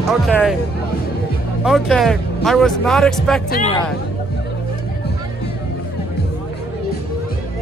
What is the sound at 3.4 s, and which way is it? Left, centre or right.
Speech, left.